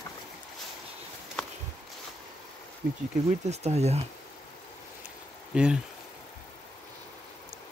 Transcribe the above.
Mi chiquihuite está allá. Miren.